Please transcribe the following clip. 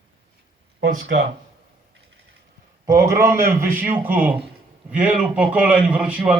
Polska po ogromnym wysiłku wielu pokoleń wróciła.